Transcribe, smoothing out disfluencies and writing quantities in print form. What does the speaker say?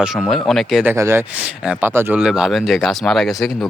সময় অনেকে দেখা যায় পাতা জ্বললে ভাবেন যে গাছ মারা গেছে, কিন্তু।